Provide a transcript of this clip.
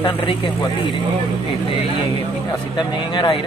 Tan rica en Guatire, y así también en Araira.